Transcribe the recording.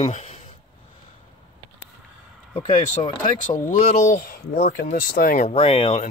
Okay, so it takes a little working this thing around and